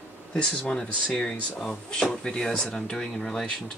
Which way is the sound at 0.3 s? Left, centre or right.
Centre.